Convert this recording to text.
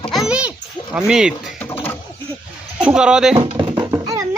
અમિત. અમિત, શું કરો તે?